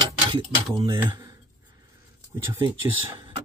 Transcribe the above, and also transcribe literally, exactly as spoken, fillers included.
That clip back on there, which I think just